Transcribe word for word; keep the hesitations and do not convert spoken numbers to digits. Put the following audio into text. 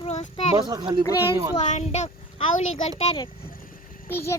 Crow, sparrow. बसा खाली, बसा Crane, निवांत. Swan, duck, owl, eagle, parrot, pigeon.